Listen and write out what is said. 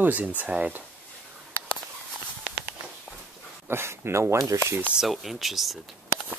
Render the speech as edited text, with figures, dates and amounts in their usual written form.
Inside. No wonder she is so interested.